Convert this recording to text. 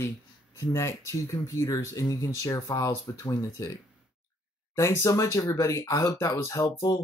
Connect two computers and you can share files between the two. Thanks so much, everybody. I hope that was helpful.